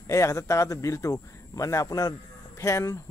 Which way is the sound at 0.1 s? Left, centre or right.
Left.